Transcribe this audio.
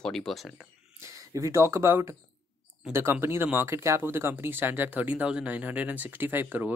40%. If we talk about the company, the market cap of the company stands at 13,965 crore.